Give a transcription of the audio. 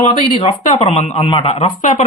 తర్వాత ఇది rough paper అన్నమాట. Rough paper.